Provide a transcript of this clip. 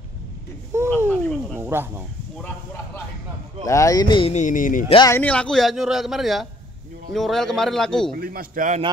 Murah no. Murah-murah lah. Nah, ini. Ya, ini laku ya New Royal kemarin ya. New Royal kemarin laku. Beli Mas Dana.